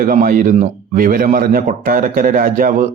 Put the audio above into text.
മായിരുന്നു. വിവരമറിഞ്ഞ കൊട്ടാരക്കര രാജാവ്